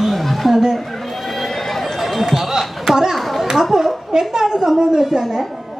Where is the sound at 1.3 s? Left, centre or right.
Centre.